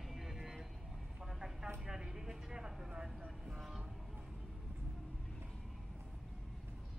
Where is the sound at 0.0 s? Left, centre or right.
Centre.